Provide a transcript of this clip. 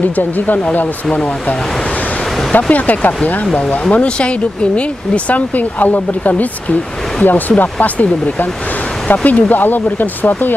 Dijanjikan oleh Allah Subhanahu wa Ta'ala. Tapi hakikatnya bahwa manusia hidup ini di samping Allah berikan rezeki yang sudah pasti diberikan, tapi juga Allah berikan sesuatu.